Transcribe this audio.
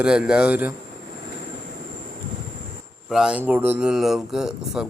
എല്ലാവരും പ്രായം കൂടുതലുള്ളവർക്ക്.